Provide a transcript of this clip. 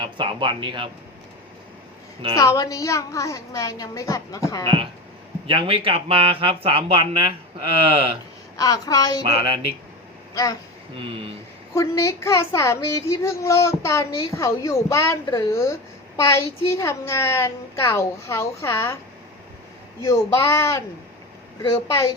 ครับ3 วันนี้ครับนะ สาววันนี้ยังค่ะ Hanged Man ยังไม่กลับนะคะ นะยังไม่กลับมาครับ3 วันนะ เออ ใคร มาแล้วนิก อ่ะ อืม คุณนิกค่ะสามีที่เพิ่งเลิกตอนนี้เขาอยู่บ้านหรือไปที่ทำงานเก่าเขาคะ อยู่บ้าน หรือไป